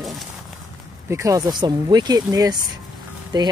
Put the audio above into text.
Because of some wickedness they